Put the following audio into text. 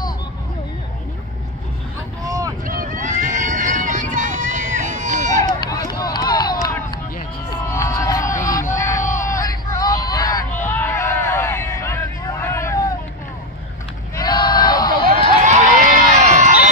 Yeah, just.